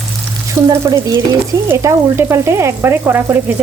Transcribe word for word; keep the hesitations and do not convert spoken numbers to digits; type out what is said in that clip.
সুন্দর করে দিয়ে দিয়েছি। এটাও উল্টে পাল্টে একবারে কড়া করে ভেজে।